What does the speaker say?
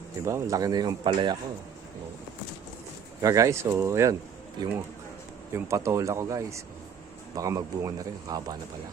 Diba? Laki na yung ampalaya ko. Oh. Diba guys, so ayan, yung patola ko guys. Baka magbunga na rin, haba na pala.